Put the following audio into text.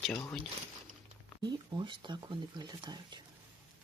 Витягування. І ось так вони виглядають.